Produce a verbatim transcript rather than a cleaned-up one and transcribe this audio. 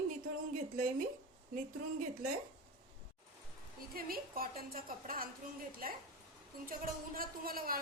निथळून घेतलंय मी, निथरून घेतलंय. इथे मी कॉटनचा कपडा अंथरून घेतलाय. तुमच्याकडे उन्हात तुम्हाला.